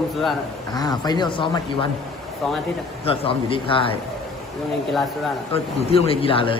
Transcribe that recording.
สุราษฎร์ ไฟต์นี้เราซ้อมมากี่วัน 2 อาทิตย์อะ ก็ซ้อมอยู่ที่ค่าย โรงเรียนกีฬาสุราษฎร์ ก็อยู่ที่โรงเรียนกีฬาเลย